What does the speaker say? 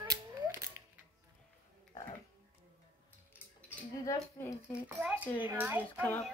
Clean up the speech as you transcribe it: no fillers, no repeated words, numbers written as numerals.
These are fidget spinners just come up.